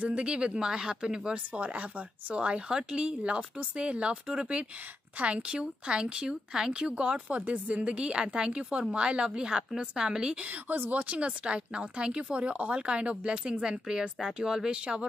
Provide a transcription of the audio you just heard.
Zindagi with my Happyuniverse forever. So I heartily love to say, love to repeat, thank you, thank you, thank you God for this Zindagi, and thank you for my lovely happiness family who's watching us right now. Thank you for your all kind of blessings and prayers that you always shower.